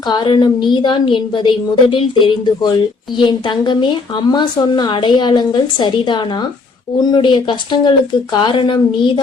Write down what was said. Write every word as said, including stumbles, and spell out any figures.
காரணம் நீதான் என்பதை முதலில் தெரிந்து கொள். என் தங்கமே, அம்மா சொன்ன அடையாளங்கள் சரிதானா? உன்னுடைய கஷ்டங்களுக்கு காரணம் நீதான்.